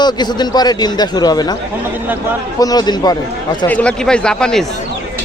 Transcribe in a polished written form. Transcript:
কিছুদিন পরে ডিম দেওয়া শুরু হবে না? 15 দিন পরে। আচ্ছা, এগুলা কি ভাই জাপানিজ?